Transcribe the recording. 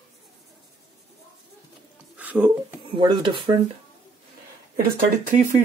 So what is different? It is 33 feet.